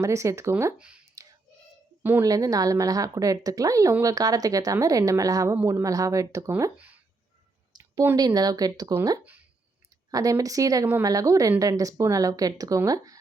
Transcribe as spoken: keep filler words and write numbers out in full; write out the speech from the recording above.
மாதிரி சேர்த்துக்கோங்க. மூணுலேருந்து நாலு மிளகா கூட எடுத்துக்கலாம். இல்லை உங்கள் காரத்துக்கு ஏற்ற மாதிரி ரெண்டு மிளகாவோ மூணு மிளகாவோ எடுத்துக்கோங்க. பூண்டு இந்த அளவுக்கு எடுத்துக்கோங்க. அதேமாதிரி சீரகமும் மிளகும் ரெண்டு ரெண்டு ஸ்பூன் அளவுக்கு எடுத்துக்கோங்க.